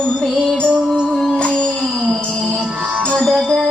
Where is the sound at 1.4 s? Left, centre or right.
Left.